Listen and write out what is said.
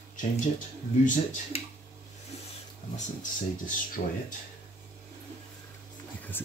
Change it, lose it. I mustn't say destroy it, because